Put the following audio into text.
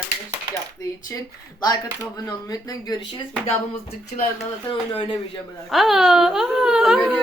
Yaptığı için like atıp abone olmayı unutmayın. Görüşürüz. Bir daha bu mızıkçılarla zaten oyun oynamayacağım ben arkadaşlar. Aa, aa.